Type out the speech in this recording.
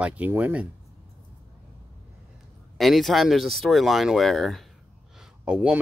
Liking women. Anytime there's a storyline where a woman